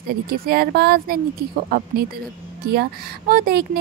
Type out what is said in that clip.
तरीके से अरबाज ने निक्की को अपनी तरफ किया वो देखने।